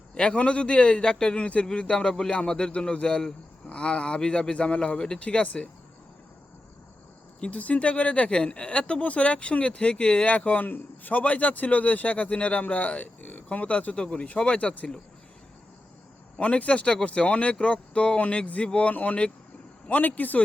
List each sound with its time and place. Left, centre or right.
0.1 s speech: left
4.9 s speech: centre
5.2 s speech: left
7.5 s a man's voice: left
10.7 s a man's voice: left
16.4 s speech: left
19.9 s a man's voice: left